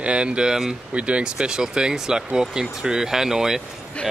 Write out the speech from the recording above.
And we're doing special things like walking through Hanoi.